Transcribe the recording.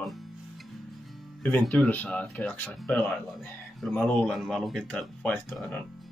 On hyvin tylsää, etkä jaksa pelailla, niin kyllä mä luulen, mä lukitsen vaihtoehdon.